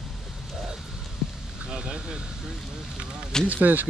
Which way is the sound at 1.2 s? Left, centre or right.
Centre.